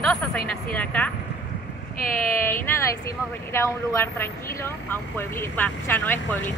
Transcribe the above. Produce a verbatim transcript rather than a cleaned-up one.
Mendoza, soy nacida acá. Eh, y nada, decidimos venir a un lugar tranquilo, a un pueblito, bah, ya no es pueblito.